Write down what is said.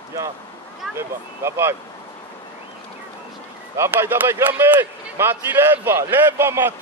Ja, lewa, dawaj. Dawaj, dawaj, gramy! Mati, lewa, lewa, Mati!